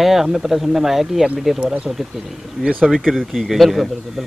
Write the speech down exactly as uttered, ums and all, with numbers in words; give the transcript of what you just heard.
है, हमें पता सुनने में आया कि M D D द्वारा स्वीकृत की गई है। ये स्वीकृत की गई है। बिल्कुल बिल्कुल।